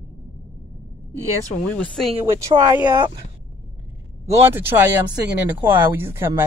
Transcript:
Yes, when we were singing with Triumph, going to Triumph, singing in the choir, we just come out.